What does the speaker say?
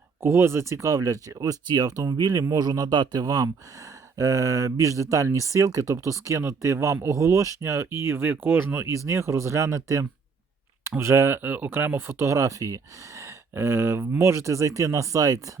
Кого зацікавлять ось ці автомобілі, можу надати вам більш детальні ссылки, тобто скинути вам оголошення, і ви кожну із них розглянете вже окремо фотографії. Можете зайти на сайт.